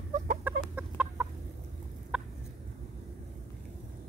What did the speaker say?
(no speech)